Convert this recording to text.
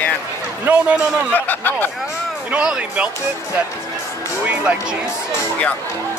No, no, no, no, no, no. You know how they melt it? That gooey like cheese? Yeah.